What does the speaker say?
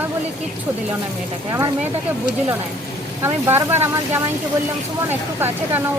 বলে কিচ্ছু দিল না মেয়েটাকে, আমার মেয়েটাকে বুঝলো না। আমি বারবার আমার জামাইকে বললাম, সুমন একটু কাছে টানো।